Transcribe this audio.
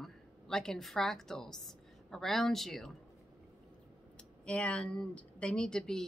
like in fractals around you, and they need to be